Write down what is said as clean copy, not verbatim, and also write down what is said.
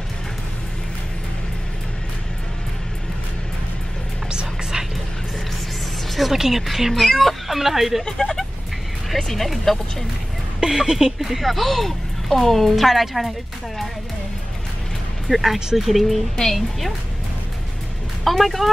I'm so excited. They're looking at the camera. I'm going to hide it. Chrissy, nice double chin. Oh. Tie-dye, tie-dye. It's tie-dye. You're actually kidding me. Thank you. Oh my god.